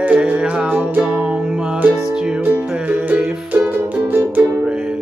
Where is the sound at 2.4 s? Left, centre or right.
Right.